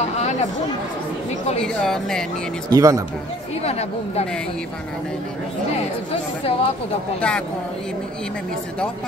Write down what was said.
Ana Bum, Nikolić. Ne, nije ni zbog Ivana Bum. Ivana Bum, da. Ne, Ivana, ne. Ne, to ti se ovako dopalo. Tako, ime mi se dopalo.